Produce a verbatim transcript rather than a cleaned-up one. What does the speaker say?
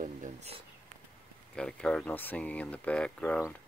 Got a cardinal singing in the background.